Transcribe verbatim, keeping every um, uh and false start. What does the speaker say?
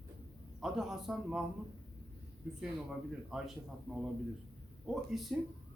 Adı Hasan, Mahmut, Hüseyin olabilir, Ayşe Fatma olabilir. O isim.